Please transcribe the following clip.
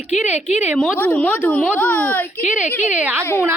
কি রে কি রে, মধু মধু মধু, কি রে কি রে, আগুন।